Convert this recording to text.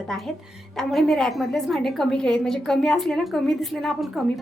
आहेत. त्यामुळे मी रॅकमधलेच भांडे कमी केलेत. म्हणजे कमी असले ना, कमी दिसले ना, आपण कमी.